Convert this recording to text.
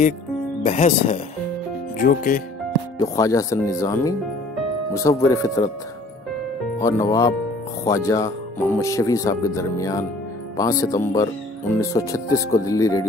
एक बहस है जो ख्वाजा हसन निज़ामी, मुसव्विर फ़ितरत और नवाब ख्वाजा मोहम्मद शफ़ी साहब के दरमियान 5 सितंबर 1936 को दिल्ली रेडियो।